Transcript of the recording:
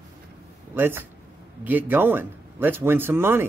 Let's get going. Let's win some money.